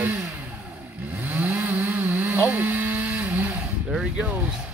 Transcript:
Oh, there he goes.